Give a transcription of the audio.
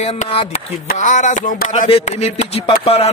nada e que várias lombadas VT me pedir pra parar.